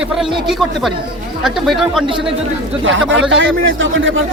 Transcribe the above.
Referral নিয়ে কি করতে পারি? একটা বেটার কন্ডিশনে যদি একটা ভালো জায়গায় তখন।